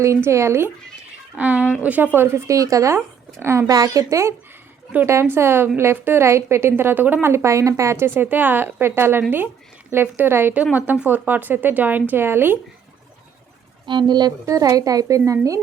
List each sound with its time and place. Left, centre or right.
0.0 s speech: right
1.4 s speech: centre
2.1 s speech: right
2.5 s a woman's voice: right
3.4 s speech: right
3.7 s a woman's voice: right
10.5 s speech: right
13.9 s speech: right
14.4 s a woman's voice: right